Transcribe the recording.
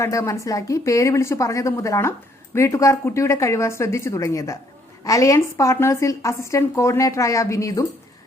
കണ്ട് മനസ്സിലാക്കി പേര് വിളിച്ചു പറഞ്ഞതു മുതലാണ് വീട്ടുകാർ കുട്ടിയുടെ കഴിവ് ശ്രദ്ധിച്ചു തുടങ്ങിയത്. Alliance പാർട്ട്നേഴ്സിൽ assistant കോർഡിനേറ്ററായ വിനീതും